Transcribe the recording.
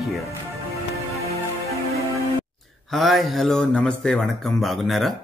Here. Hi, hello, నమస్తే, వణకం, బాగున్నారా?